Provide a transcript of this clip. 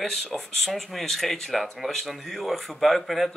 Of soms moet je een scheetje laten. Want als je dan heel erg veel buikpijn hebt,